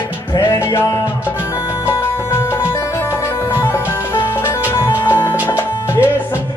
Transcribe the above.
ठहरिया। ये संत।